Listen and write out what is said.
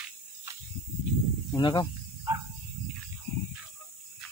Una ka.